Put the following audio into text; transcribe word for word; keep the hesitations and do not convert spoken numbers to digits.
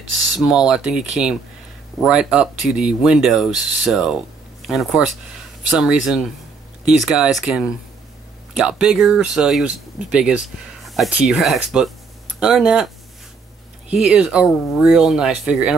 Smaller. I think he came right up to the windows. So, and of course, for some reason, these guys can got bigger, so he was as big as a T-Rex. But other than that, he is a real nice figure. And